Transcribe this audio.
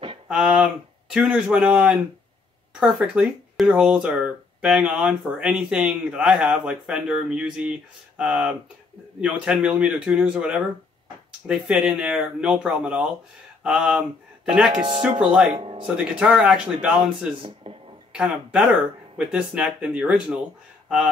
Tuners went on perfectly. Tuner holes are bang on for anything that I have, like Fender, Musi, you know, 10 millimeter tuners or whatever. They fit in there, no problem at all. The neck is super light, so the guitar actually balances kind of better with this neck than the original.